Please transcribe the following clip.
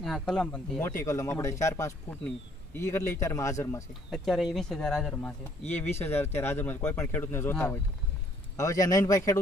હા, કલમ પણ તૈયાર. મોટી કલમ આપણે 4-5 ફૂટની, એ કેટલી અત્યારમાં હાજરમાં છે? અત્યારે એ 20,000 હાજરમાં છે. એ 20,000 અત્યારે હાજરમાં છે, કોઈ પણ ખેડૂતને જોતા હોય તો. હવે જ્યાં નયનભાઈ ખેડૂત.